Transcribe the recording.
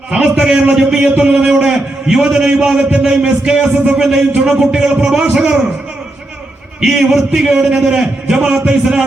സമസ്ത കേരള ജംഇയ്യത്തുൽ ഉലമയുടെ യുവജന വിഭാഗത്തിന്റെയും SKSSFന്റെയും ചുണക്കുട്ടികൾ, പ്രഭാഷകർ ഈ വൃത്തികേടിനെതിരെ ജമാഅത്തെ.